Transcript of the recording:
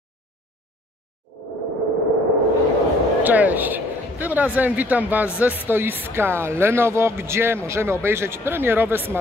Cześć! Tym razem witam Was ze stoiska Lenovo, gdzie możemy obejrzeć premierowe